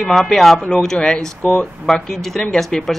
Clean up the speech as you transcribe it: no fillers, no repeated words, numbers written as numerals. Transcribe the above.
वहाँ पे आप लोग जो है इसको बाकी जितने भी गेस पेपर्स।